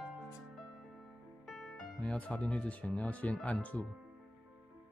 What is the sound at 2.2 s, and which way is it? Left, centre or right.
Speech, centre.